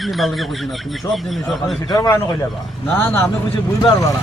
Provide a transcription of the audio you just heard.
নিবার লাগি কইছি না, তুমি সব জিনিস খালি সিটর ভাড়া নু কইলা বা? না, না, আমি কইছি বইবার ভাড়া।